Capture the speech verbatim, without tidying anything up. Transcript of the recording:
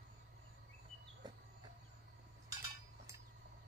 (no speech)